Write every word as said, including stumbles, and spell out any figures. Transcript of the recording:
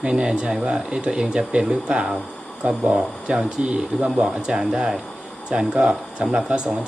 ไม่แน่ใจว่าเอ๊ะตัวเองจะเป็นหรือเปล่า ก็บอกเจ้าที่หรือว่าบอกอาจารย์ได้ อาจารย์ก็สำหรับพระสงฆ์